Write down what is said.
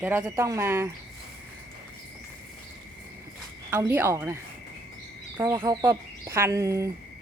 ดี๋ยวเราจะต้องมา เอานี่ออกนะ เพราะว่าเขาก็พัน